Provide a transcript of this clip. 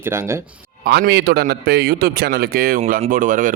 ஆன்மீகத்தோட நட்பு யூடியூப் சேனலுக்கு உங்கள் அன்போடு வரவேற்கிறேன்.